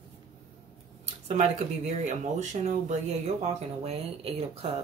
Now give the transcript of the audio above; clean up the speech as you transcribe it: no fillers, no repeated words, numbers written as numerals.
Somebody could be very emotional, but yeah, you're walking away. Eight of Cups.